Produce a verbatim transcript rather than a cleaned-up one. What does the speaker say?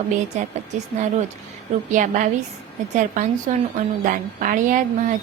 બે હજાર પચીસના રોજ રૂપિયા બાવીસ હજાર પાંચસોનું અનુદાન પાળિયાદ મહાજન.